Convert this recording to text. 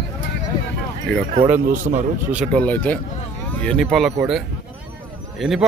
ఇక్కడ కోడెని చూస్తున్నారు చూసేటోళ్ళు అయితే. ఎన్ని పాల కోడే? ఎన్ని?